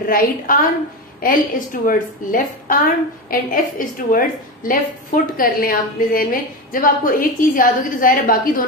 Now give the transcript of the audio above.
Right arm, L is towards left arm and F is towards left foot कर लें आप अपने जहन में। जब आपको एक चीज याद होगी तो जाहिर है बाकी दोनों।